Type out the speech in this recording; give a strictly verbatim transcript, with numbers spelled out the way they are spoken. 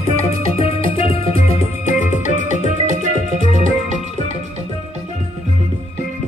(no speech)